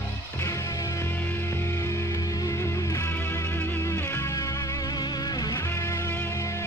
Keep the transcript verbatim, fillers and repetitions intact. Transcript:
(no speech)